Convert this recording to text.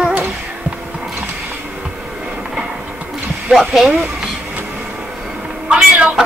What a pinch. I'm in a.